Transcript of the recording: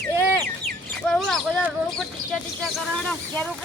એ બહુ આખો દાડો રોડ ઉપર ટીચા ટીચા કરો, હેડો ઘેર.